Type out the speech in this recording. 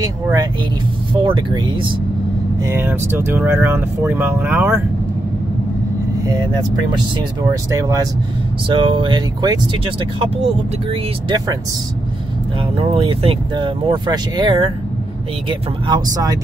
We're at 84 degrees, and I'm still doing right around the 40 mile an hour. And that's pretty much seems to be where it stabilizes. So it equates to just a couple of degrees difference. Normally you think the more fresh air that you get from outside.